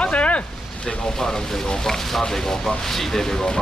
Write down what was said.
一块500，两块500，三块500，四块500。